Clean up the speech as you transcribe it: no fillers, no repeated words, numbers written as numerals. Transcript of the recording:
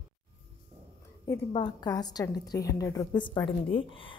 ఇది బాగా కాస్ట్ అండి, 300 రూపీస్ పడింది.